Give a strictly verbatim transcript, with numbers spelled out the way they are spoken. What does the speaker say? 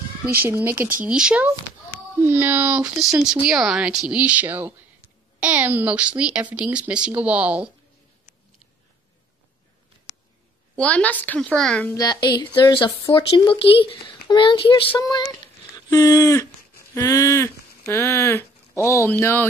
We should make a T V show? No, since we are on a T V show, and mostly everything's missing a wall. Well, I must confirm that a, there's a fortune cookie around here somewhere. Mm, mm, mm. Oh no.